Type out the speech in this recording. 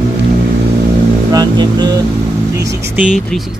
Front camera 360, 360.